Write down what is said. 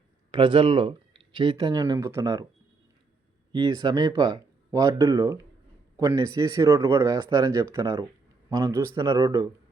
ప్రజల్లో చైతన్యం నింపుతున్నారు. ఈ సమీప వార్డుల్లో కొన్ని సీసీ రోడ్లు కూడా వేస్తారని చెప్తున్నారు. మనం చూస్తున్న రోడ్డు.